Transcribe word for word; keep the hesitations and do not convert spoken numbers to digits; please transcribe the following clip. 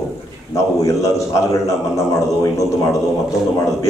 ನಾವು ಎಲ್ಲರೂ ಸಾಲಗಳನ್ನ ಮನ್ನಾ ಮಾಡೋದು, ಇನ್ನೊಂದು ಮಾಡೋದು, ಮತ್ತೊಂದು ಮಾಡೋದು.